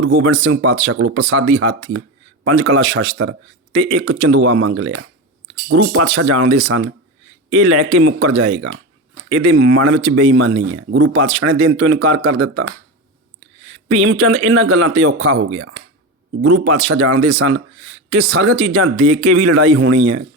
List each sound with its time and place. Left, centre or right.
0.0 s speech: right
14.1 s speech: right